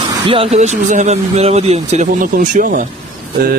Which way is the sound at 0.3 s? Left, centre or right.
Right.